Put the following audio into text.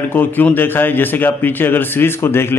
को क्यों देखा है, जैसे कि आप पीछे अगर सीरीज को देख लें।